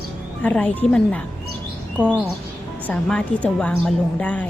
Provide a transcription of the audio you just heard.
อะไรที่มันหนัก ก็สามารถที่จะวางมันลงได้